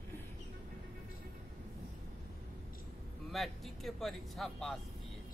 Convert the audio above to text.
Matric के परीक्षा पास किए।